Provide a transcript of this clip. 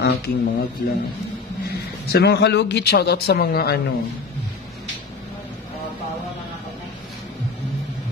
Aking mga vlog. Sa mga kalugit, shoutout sa mga ano.